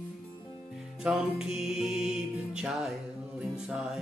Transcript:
Some keep the child inside.